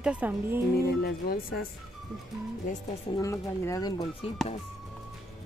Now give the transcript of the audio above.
Estas también. Miren las bolsas. De estas tenemos variedad en bolsitas.